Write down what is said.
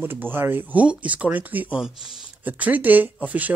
Buhari, who is currently on a 3-day official